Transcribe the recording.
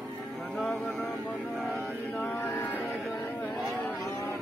Jana Gana Mana Adhinayaka Jaya.